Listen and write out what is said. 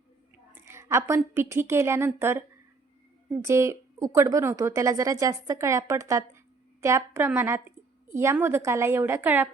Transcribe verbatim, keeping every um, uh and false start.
आपण पिठी केल्यानंतर जे उकड बनवतो त्याला जरा जास्त कळ्या पडतात, त्या प्रमाणात या मोदकाला एवढ्या कळ्या.